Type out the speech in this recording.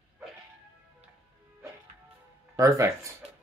Perfect.